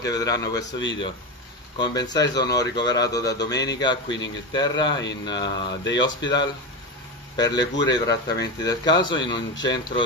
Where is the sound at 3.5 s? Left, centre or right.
Left.